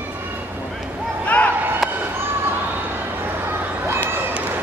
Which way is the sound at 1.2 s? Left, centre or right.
Left.